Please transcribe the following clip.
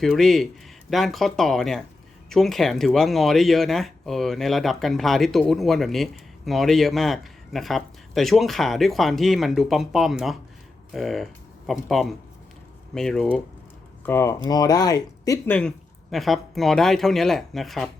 Fury ด้านข้อต่อเนี่ย ช่วงแขนถือว่างอได้เยอะนะเออในระดับกันพลาที่ตัวอ้วนๆแบบนี้ งอได้เยอะมากนะครับ แต่ช่วงขาด้วยความที่มันดูป้อมๆเนาะเออป้อมๆ ไม่รู้ ก็งอได้ติดหนึ่งนะครับ งอได้เท่านี้แหละนะครับ